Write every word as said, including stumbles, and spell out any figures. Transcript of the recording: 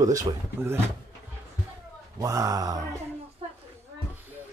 Go this way. Look at this. Wow.